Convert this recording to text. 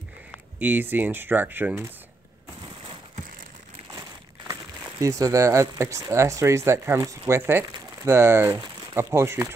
Easy instructions. These are the accessories that comes with it. The upholstery.